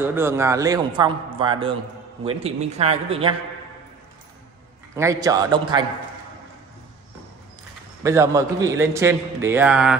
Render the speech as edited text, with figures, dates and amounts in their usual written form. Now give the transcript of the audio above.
Giữa đường Lê Hồng Phong và đường Nguyễn Thị Minh Khai quý vị nhé. Ngay chợ Đông Thành. Bây giờ mời quý vị lên trên để.